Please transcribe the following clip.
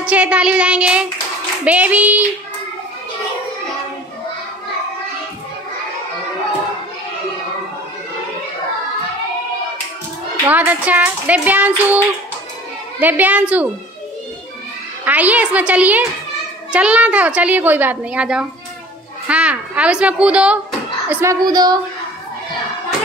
अच्छे, ताली बजाएंगे। बेबी, बहुत अच्छा। दिव्यांशु, दिव्यांशु आइए, इसमें चलिए, चलना था, चलिए कोई बात नहीं, आ जाओ। हाँ, अब इसमें कूदो, इसमें कूदो।